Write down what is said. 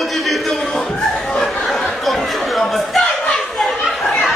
Стой, Вайсер!